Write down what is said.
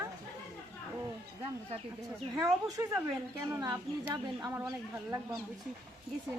ও আচ্ছা, হ্যাঁ অবশ্যই যাবেন, কেন না আপনি যাবেন, আমার অনেক ভালো লাগবে। আমি বলছি গেছি।